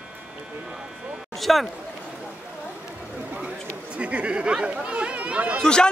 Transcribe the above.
Sushant. Sushant.